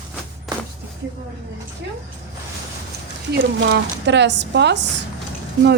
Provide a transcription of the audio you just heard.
Ось такі гарненькі. Фірма Trespass.